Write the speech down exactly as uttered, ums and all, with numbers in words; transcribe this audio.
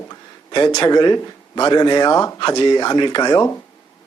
대책을 마련해야 하지 않을까요?